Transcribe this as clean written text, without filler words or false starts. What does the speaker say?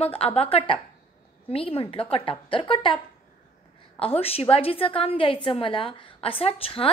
मग आबा कटाप. मी म्हटलं कटाप तर कटाप. अहो शिवाजीचं काम द्यायचं मला, असा छान.